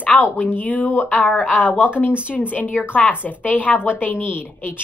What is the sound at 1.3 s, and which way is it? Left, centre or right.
Speech, left.